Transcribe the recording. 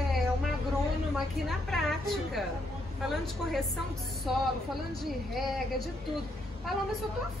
É uma agrônoma aqui na prática, falando de correção de solo, falando de rega, de tudo. Paloma, eu sou tua